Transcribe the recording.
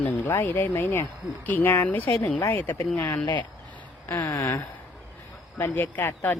1 ไร่ได้ไหมเนี่ย กี่งานไม่ใช่1 ไร่แต่เป็นงานแหละ บรรยากาศตอน